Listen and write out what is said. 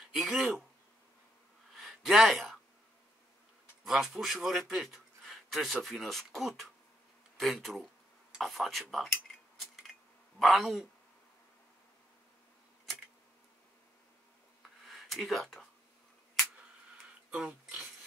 E greu. De aia, v-am spus și vă repet, trebuie să fii născut pentru a face bani. Banul e gata.